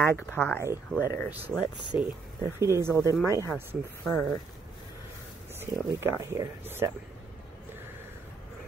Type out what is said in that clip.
Magpie litters. Let's see. They're a few days old. They might have some fur. Let's see what we got here. So,